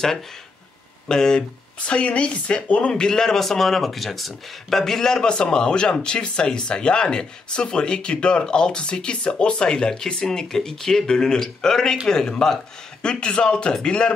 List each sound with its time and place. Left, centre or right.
1.0 s speech: centre
2.0 s speech: left
2.9 s speech: centre